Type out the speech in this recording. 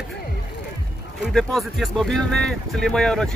Mój depozyt jest mobilny, czyli moja rodzina.